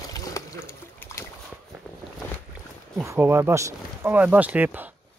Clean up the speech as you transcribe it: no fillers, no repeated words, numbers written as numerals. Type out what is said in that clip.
Uf, ova je baš lijepa.